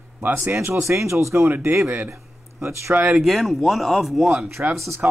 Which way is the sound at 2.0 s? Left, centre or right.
Right.